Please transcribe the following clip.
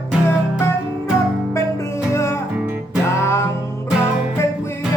เมืองเป็นรถเป็นเรือ อย่างเราเป็นเกวีย